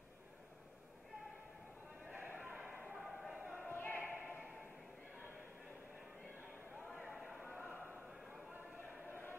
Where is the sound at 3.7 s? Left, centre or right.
Left.